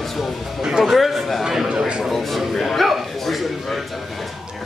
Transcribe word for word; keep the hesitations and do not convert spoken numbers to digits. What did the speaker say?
Go, Chris. Go!